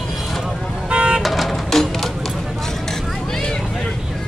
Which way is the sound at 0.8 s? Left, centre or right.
Right.